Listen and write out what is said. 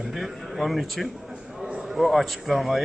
Onun için o açıklamayı.